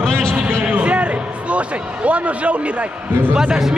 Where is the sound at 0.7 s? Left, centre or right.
Right.